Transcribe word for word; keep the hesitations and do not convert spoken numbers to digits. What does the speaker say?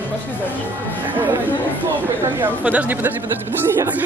Пошли дальше. Подожди, подожди, подожди, подожди. Я